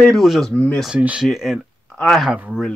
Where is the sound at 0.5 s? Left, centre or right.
Centre.